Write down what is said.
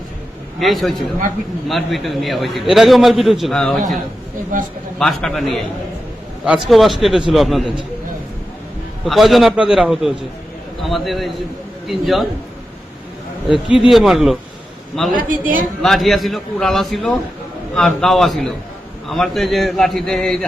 Case হয়েছিল, মারপিট নিয়ে হয়েছিল। এর আগেও মারপিট হয়েছিল? হ্যাঁ, হয়েছিল, বাঁশ কাটা নিয়ে। আজকেও বাস কেটেছিল আপনাদের? তো কয়জন আপনাদের আহত হয়েছে? আমাদের এই যে তিনজন। কি দিয়ে মারলো? মারলো, লাঠি আছিল, কুড়াল ছিল আর দাওয়া ছিল। আমার তো এই যে লাঠিতে এই যে।